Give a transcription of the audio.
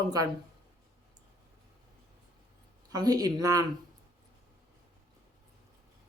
วมกัน ทำให้อิ่มนาน